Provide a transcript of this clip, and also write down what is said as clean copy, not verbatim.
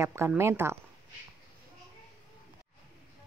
Siapkan mental.